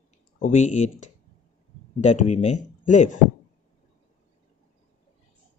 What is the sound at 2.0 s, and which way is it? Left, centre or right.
Speech, left.